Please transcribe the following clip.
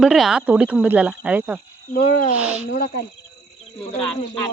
ಬಿಡ್ರಿ, ಆ ತೋಡಿ ತುಂಬಿದ್ಲಲ್ಲ ನಡೀತಾವ. ನೋಡಕ.